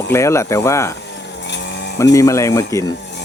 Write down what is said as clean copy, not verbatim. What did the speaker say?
แล้วแหละแต่ว่า มันมีแมลงมากิน